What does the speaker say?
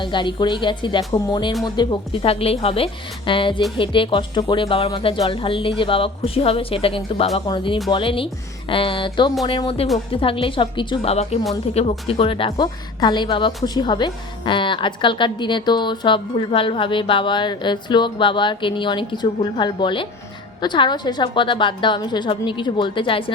গাড়ি করেই গেছি। দেখো মনের মধ্যে ভক্তি থাকলেই হবে, যে হেঁটে কষ্ট করে বাবার মাথায় জল ঢাললেই যে বাবা খুশি হবে সেটা কিন্তু বাবা কোনোদিনই বলেনি। তো মনের মধ্যে ভক্তি থাকলেই সব কিছু, বাবাকে মন থেকে ভক্তি করে ডাকো, তাহলেই বাবা খুশি হবে। আজকালকার দিনে তো সব ভুলভালভাবে বাবার শ্লোক বাবাকে নিয়ে অনেক কিছু ভুলভাল বলে, তো ছাড়ো সেসব কথা বাদ দাও, আমি সেসব নিয়ে কিছু বলতে চাইছি না।